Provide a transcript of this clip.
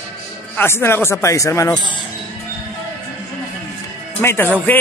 Así están las cosas país, hermanos. Metas, agujeros.